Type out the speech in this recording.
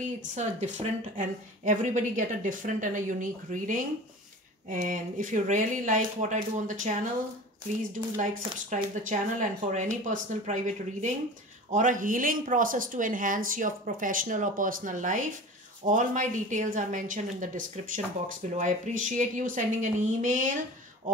It's a different, and everybody get a different and a unique reading. And if you really like what I do on the channel, please do like, subscribe the channel. And for any personal private reading or a healing process to enhance your professional or personal life, all my details are mentioned in the description box below. I appreciate you sending an email.